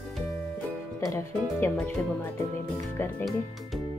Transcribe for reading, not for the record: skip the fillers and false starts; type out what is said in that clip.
इस तरह से चम्मच से घुमाते हुए मिक्स कर देंगे।